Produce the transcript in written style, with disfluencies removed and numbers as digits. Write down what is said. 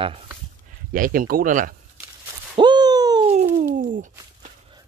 Dãy thêm cú nữa nè.